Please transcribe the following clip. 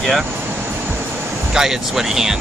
Yeah? Guy had sweaty hands.